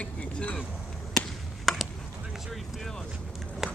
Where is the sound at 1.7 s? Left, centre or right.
Centre.